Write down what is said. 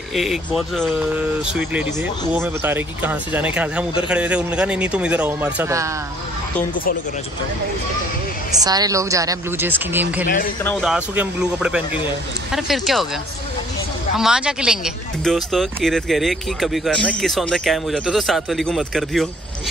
एक बहुत sweet lady थे, वो हमें बता रहे कि कहाँ से जाना है, कहाँ से। हम उधर खड़े हुए थे, उन्होंने कहा नहीं नहीं तुम इधर आओ हमारे साथ आओ। तो उनको फॉलो करना चुपचाप। सारे लोग जा रहे हैं ब्लू जेज की गेम खेलने। मैं इतना उदास हूँ कि हम ब्लू कपड़े पहन के नहीं आए। अरे फिर क्या हो गया, हम वहाँ जाके लेंगे। दोस्तों कीरत कह रही है कि कभी कभार ना किस on the cam हो जाता है तो साथ वाली को मत कर दियो।